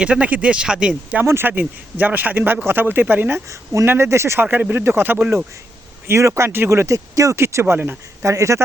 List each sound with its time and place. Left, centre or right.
0.0 s speech: centre
1.2 s speech: right
3.5 s speech: right
3.8 s speech: right
6.1 s speech: right
8.2 s speech: right